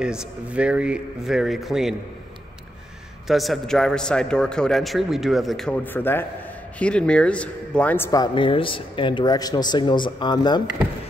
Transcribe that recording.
Is very, very clean. Does have the driver's side door code entry. We do have the code for that. Heated mirrors, blind spot mirrors, and directional signals on them.